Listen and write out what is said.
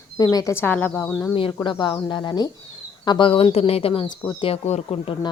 మేమైతే చాలా బాగున్నాం, మీరు కూడా బాగుండాలని ఆ భగవంతుని అయితే మనస్ఫూర్తిగా కోరుకుంటున్నాను.